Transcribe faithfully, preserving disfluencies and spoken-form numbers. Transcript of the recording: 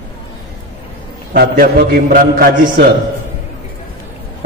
प्राध्यापक इम्रान काजी सर.